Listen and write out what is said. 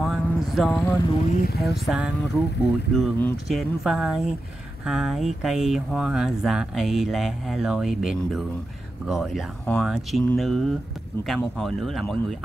Gió núi theo sang rút bụi đường trên vai, hai cây hoa dại lẻ loi bên đường, gọi là hoa trinh nữ. Ca một hồi nữa là mọi người.